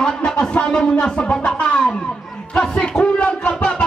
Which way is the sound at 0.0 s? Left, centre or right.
Centre.